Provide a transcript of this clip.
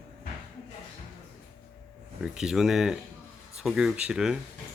그리고 기존의 소교육실을